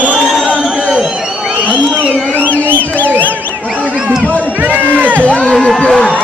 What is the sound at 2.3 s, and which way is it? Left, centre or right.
Music, left.